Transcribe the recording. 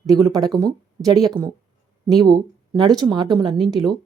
దిగులు పడకుము, జడియకుము. నీవు నడుచు మార్గములన్నింటిలో.